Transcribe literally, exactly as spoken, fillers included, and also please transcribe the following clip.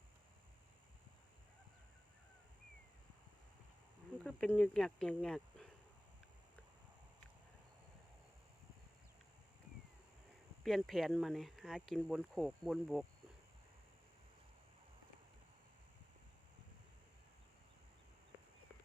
มันคือเป็นหยึกหยักหยึกหยัก เปลี่ยนแผนมาเนี่ยหากินบนโขกบนบก